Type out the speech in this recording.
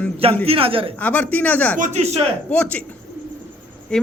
যান 3000-এ। আবার 3000। 2500। 25। এই।